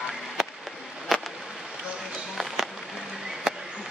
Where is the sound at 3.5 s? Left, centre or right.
Centre.